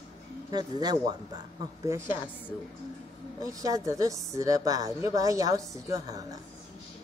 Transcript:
它只是在玩吧？哦，不要吓死我！那虾子就死了吧，你就把它咬死就好了。